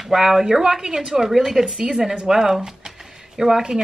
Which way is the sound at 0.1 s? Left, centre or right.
Centre.